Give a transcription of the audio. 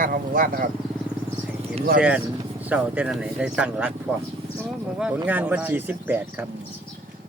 านของหมู่บ้านนะครับ ให้เห็นแต่เช้าแต่นั้นไหนได้ตั้งหลักพร้อม ผลงานวันที่18ครับ